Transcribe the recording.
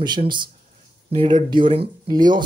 Missions needed during LEO.